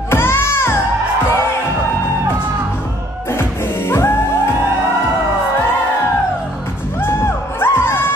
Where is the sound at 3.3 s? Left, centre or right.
Left.